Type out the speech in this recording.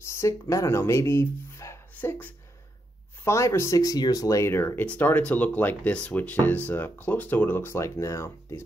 I don't know, maybe 5 or 6 years later, it started to look like this, which is close to what it looks like now. These